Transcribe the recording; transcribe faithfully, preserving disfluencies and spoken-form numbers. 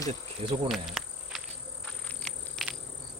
근데 계속 오네.